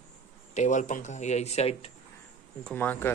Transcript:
Table पंखा ये इस साइड घुमाकर।